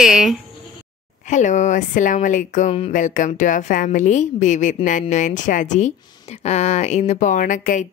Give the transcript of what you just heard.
Hello, അസ്സലാമു അലൈക്കും. Welcome to our family, be with Nannu and Shaji. ഇന്നിപ്പോൾ ഓണൊക്കെ.